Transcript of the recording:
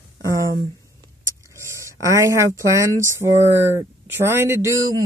I have plans for trying to do